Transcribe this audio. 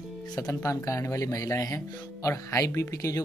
स्तनपान कराने वाली महिलाएं हैं और हाई बीपी के जो